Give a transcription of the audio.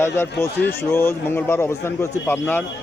2025 রোজ মঙ্গলবার অবস্থান করছি পাবনার।